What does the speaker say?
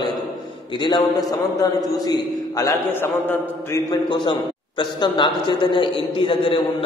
లేదు. ఇదిలా ఉంటే సమంతని చూసి అలాగే సమంత ట్రీట్మెంట్ కోసం ప్రస్తుతం నాగ చైతన్య ఇంటి దగ్గరే ఉన్న.